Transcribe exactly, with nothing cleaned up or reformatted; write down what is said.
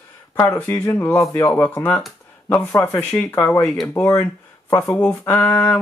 Paradox Fusion, love the artwork on that. Another Frightfur Sheep, go away, you're getting boring. Frightfur Wolf, and